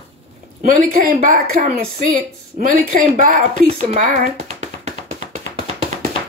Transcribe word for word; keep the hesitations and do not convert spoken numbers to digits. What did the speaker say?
Money can't buy common sense. Money can't buy a peace of mind.